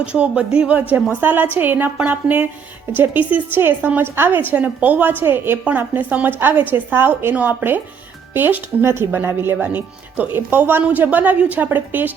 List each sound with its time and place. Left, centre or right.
0.0 s a woman's voice: centre